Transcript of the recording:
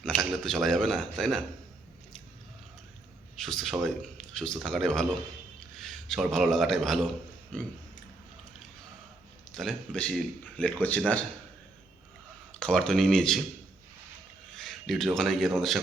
না থাকলে তো চলা যাবে না, তাই না? সুস্থ সবাই সুস্থ থাকাটাই ভালো, সবার ভালো লাগাটাই ভালো। তাহলে বেশি লেট করছি না আর, খাবার তো নিয়ে নিয়েছি। ডিউটির ওখানে গিয়ে তোমাদের সাথে।